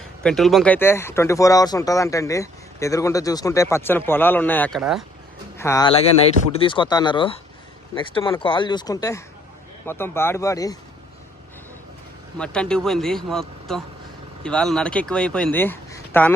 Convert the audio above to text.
Petrol bunk అయితే 24 hours ఉంటుందంటండి. ఎదురుకుంటే చూసుకుంటే పచ్చని పొలాలు ఉన్నాయి అక్కడ. అలాగే నైట్ ఫుడ్ తీసుకొస్తా అన్నారు. నెక్స్ట్ మన కాల్ చూసుకుంటే మొత్తం బాడి బాడి మట్టి అంటుకుపోయింది మొత్తం. ఇవాళ నడక ఎక్కువైపోయింది. తాను.